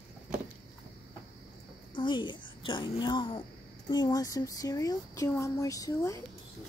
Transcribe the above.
Oh, yeah, I know. You want some cereal? Do you want more suet?